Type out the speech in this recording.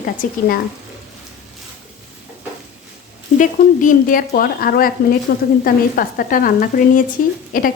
আছে কিনা। দেখুন, ডিম দেওয়ার পর আরও 1 মিনিট মতো কিন্তু আমি এই পাস্তাটা রান্না করে নিয়েছি। এটা।